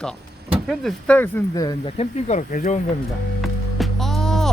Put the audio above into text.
현대 스타렉스인데 이제 캠핑카로 개조한 겁니다. 아.